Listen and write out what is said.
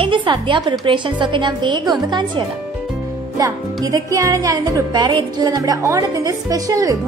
എന്റെ സദ്യ പ്രിപ്പറേഷൻസ് ഒക്കെ ഞാൻ വേഗം ഒന്ന് കാണിച്ചു തരാം. ഇതൊക്കെയാണ് ഞാൻ ഇന്ന് പ്രിപ്പയർ ചെയ്തിട്ടുള്ള നമ്മുടെ ഓണത്തിന്റെ സ്പെഷ്യൽ വിഭവം.